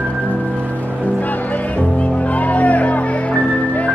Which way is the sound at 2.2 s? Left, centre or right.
Left.